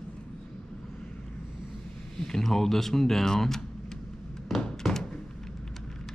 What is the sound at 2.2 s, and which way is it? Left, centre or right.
Speech, centre.